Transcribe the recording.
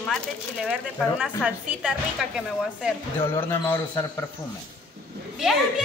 Tomate, chile verde para una salsita rica que me voy a hacer. De olor no es mejor usar perfume. Bien, bien.